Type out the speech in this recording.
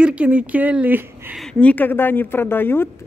Биркин и Келли никогда не продают.